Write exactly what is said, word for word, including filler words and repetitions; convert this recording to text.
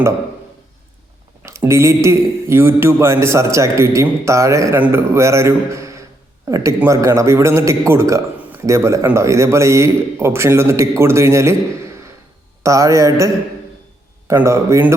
കണ്ടോ, delete YouTube and search ആക്ടിവിറ്റിയും താഴെ രണ്ട് വേറെ ഒരു ടിക്ക് മാർക്കാണ്. അപ്പോൾ ഇവിടെ ഒന്ന് ടിക്ക് കൊടുക്കുക. ഇതേപോലെ കണ്ടോ, ഇതേപോലെ ഈ ഓപ്ഷനിലൊന്ന് ടിക്ക് കൊടുത്തു കഴിഞ്ഞാൽ താഴെയായിട്ട് കണ്ടോ വീണ്ടും.